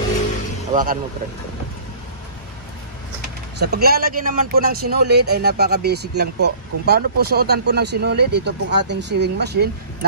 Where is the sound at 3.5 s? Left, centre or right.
Right.